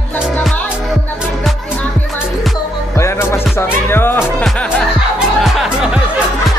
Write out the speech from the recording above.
Lang naman yung natanggap ni Ate Mariso. Kaya anong masasabi nyo?